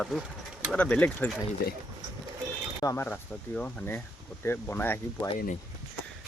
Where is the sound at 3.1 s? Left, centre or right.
Centre.